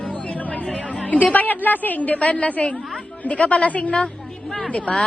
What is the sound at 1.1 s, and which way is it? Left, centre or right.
A woman's voice, left.